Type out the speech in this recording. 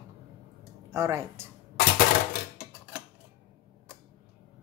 All right.